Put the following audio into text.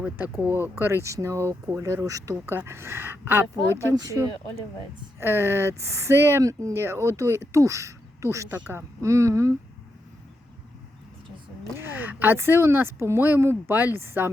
Такого коричневого кольору штука. А Це фарба чи потім що? олівець? Це отой, туш така. Угу. Зрозуміло. А це у нас, по-моєму, бальзам.